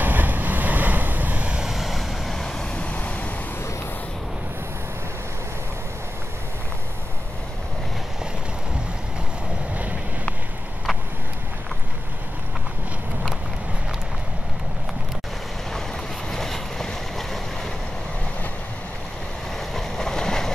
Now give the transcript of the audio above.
(no speech)